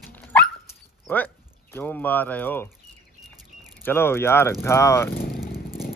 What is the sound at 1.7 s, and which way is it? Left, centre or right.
Speech, centre.